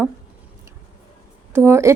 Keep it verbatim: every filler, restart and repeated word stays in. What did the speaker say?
তো।